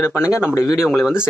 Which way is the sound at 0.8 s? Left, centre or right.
Centre.